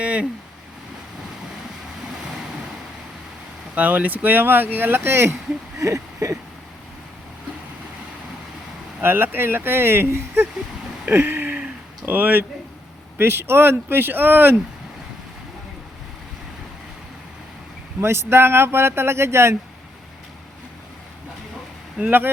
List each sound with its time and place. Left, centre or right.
0.0 s speech: right
3.8 s speech: right
5.8 s a sound: right
9.0 s speech: right
11.1 s a sound: right
12.0 s speech: right
18.0 s speech: right
22.0 s speech: right